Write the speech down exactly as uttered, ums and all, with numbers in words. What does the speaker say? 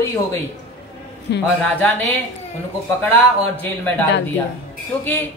हो गई और राजा ने उनको पकड़ा और जेल में डाल दिया, डाल दिया। क्योंकि।